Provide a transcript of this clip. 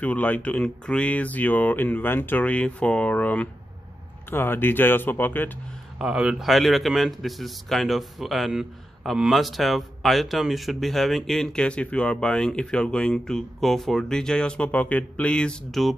You would like to increase your inventory for DJI Osmo Pocket, I would highly recommend. This is kind of a must-have item you should be having in case if you are buying, if you are going to go for DJI Osmo Pocket. Please do.